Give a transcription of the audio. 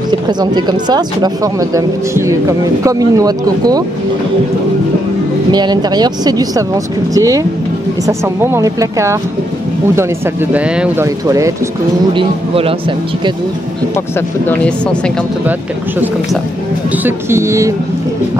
C'est présenté comme ça, sous la forme d'un petit, comme une noix de coco. Mais à l'intérieur, c'est du savon sculpté et ça sent bon dans les placards, ou dans les salles de bain, ou dans les toilettes, ou ce que vous voulez. Voilà, c'est un petit cadeau. Je crois que ça coûte dans les 150 bahts, quelque chose comme ça. Ce qui est